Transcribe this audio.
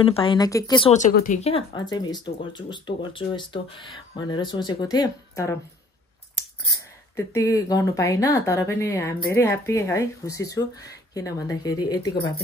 पनि पाइनँ। के के सोचेको थिएँ क्या, अझै म यस्तो गर्छु, उस्तो गर्छु, यस्तो भनेर सोचेको थिएँ, तर त्यति गर्नु पाइनँ। तर पनि I'm very happy है, खुसी छु। किन भन्दाखेरि यतिको भए पनि।